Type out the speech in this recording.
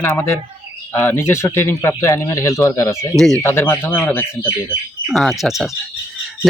আমাদের নিজস্ব ট্রেনিং প্রাপ্ত animal health worker আছে, জি জি তাদের মাধ্যমে আমরা ভ্যাকসিনটা দিয়ে থাকি। আচ্ছা আচ্ছা আচ্ছা।